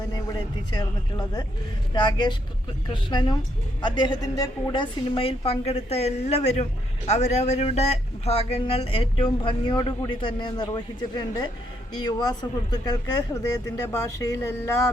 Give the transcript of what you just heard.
തന്നെ ഇവിടെ എത്തിച്ചേർന്നിട്ടുള്ളത്. രാകേഷ് കൃഷ്ണനും അദ്ദേഹത്തിന്റെ കൂടെ സിനിമയിൽ പങ്കെടുത്ത എല്ലാവരും അവരവരുടെ ഭാഗങ്ങൾ ഏറ്റവും ഭംഗിയോടുകൂടി തന്നെ നിർവഹിച്ചിട്ടുണ്ട്. ഈ യുവ സുഹൃത്തുക്കൾക്ക് ഹൃദയത്തിന്റെ ഭാഷയിൽ എല്ലാ